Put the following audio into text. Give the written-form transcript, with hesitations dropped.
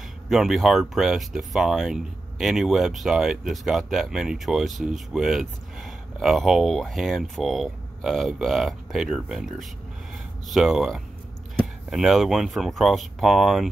You're going to be hard pressed to find any website that's got that many choices with a whole handful of Paydirt vendors. So another one from across the pond.